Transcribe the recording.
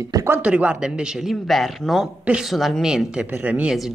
Per quanto riguarda invece l'inverno, personalmente per le mie esigenze